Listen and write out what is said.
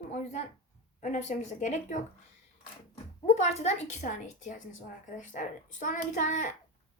O yüzden önemsemenize gerek yok. Bu parçadan iki tane ihtiyacınız var arkadaşlar. Sonra bir tane.